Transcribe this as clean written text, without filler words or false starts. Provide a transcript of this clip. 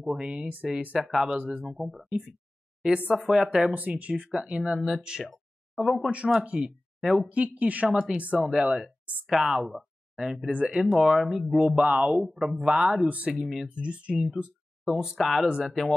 Concorrência e você acaba às vezes não comprando. Enfim, essa foi a Thermo Scientific in a nutshell. Mas vamos continuar aqui, né? O que que chama a atenção dela? Escala. É uma empresa enorme, global, para vários segmentos distintos. Então os caras, né, tem um